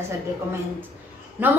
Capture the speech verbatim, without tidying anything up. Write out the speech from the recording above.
I'd recommend. No.